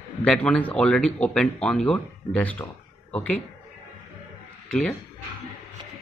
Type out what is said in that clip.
That one is already opened on your desktop. Okay, clear?